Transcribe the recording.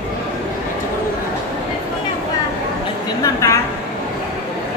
అది తిందంట.